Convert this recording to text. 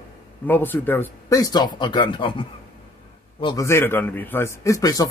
Mobile suit that was based off a Gundam. Well, the Zeta Gundam, to be precise, is based off